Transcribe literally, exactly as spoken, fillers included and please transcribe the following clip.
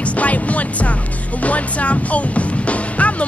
Like one time, and one time only. I'm the